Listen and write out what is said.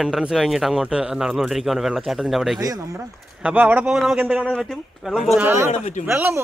Entrance കഴിഞ്ഞിട്ട് അങ്ങോട്ട് നടന്നുകൊണ്ടിരിക്കുകയാണ് വെള്ളച്ചാട്ടത്തിന്റെ അവിടേക്ക്. അപ്പൊ അവിടെ പോകുമ്പോൾ നമുക്ക് എന്ത് കാണാൻ പറ്റും? വെള്ളം പോകുന്നത്. വെള്ളം.